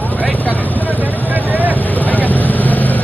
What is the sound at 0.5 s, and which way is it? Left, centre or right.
Vehicle, left.